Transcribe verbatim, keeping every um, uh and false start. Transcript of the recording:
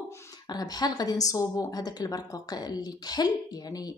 راه بحال غادي نصوبوا هذاك البرقوق اللي كحل يعني.